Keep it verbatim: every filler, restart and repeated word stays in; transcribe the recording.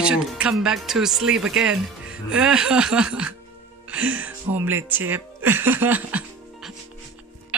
Should come back to sleep again. Homeless chef.